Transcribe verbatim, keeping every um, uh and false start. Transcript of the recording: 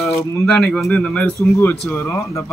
முந்தானைக்கு வந்து இந்த மாதிரி சுங்கு வச்சு வரும். இந்த.